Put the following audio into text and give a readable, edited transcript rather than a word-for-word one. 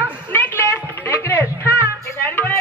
Necklace. Necklace? हाँ। ते साड़ी कोण?